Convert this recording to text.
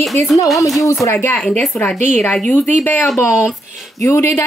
Get this. No, I'm gonna use what I got, and that's what I did. I used these bath bombs, used the